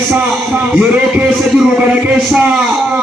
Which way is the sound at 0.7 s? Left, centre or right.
Centre.